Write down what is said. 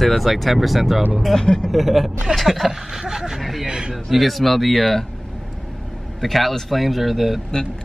That's like 10% throttle. Yeah, it does. You can smell the catalyst flames or the.